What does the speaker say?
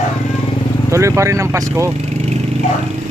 Tuloy pa rin ang Pasko.